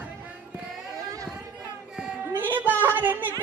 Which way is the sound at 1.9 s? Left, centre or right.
Centre.